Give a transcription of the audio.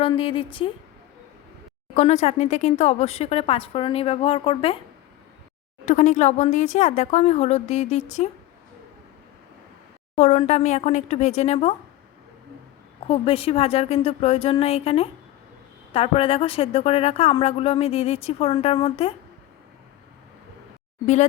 ফোড়ন দিয়ে দিচ্ছি। কোনো চাটনিতে কিন্তু অবশ্যই করে পাঁচ ফোড়নই ব্যবহার করবে। একটুখানি লবণ দিয়েছি, আর দেখো আমি হলুদ দিয়ে দিচ্ছি। ফোড়নটা আমি এখন একটু ভেজে নেব, খুব বেশি ভাজার কিন্তু প্রয়োজন নয় এখানে। তারপরে দেখো সেদ্ধ করে রাখা আমড়াগুলো আমি দিয়ে দিচ্ছি ফোড়নটার মধ্যে। বিলাতি।